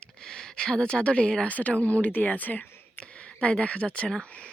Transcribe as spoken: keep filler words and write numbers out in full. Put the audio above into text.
সাদা চাদরে রাস্তাটাও মুড়ি দিয়ে আছে, তাই দেখা যাচ্ছে না।